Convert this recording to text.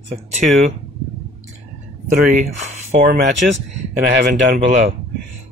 So 2, 3, 4 matches, and I haven't done below.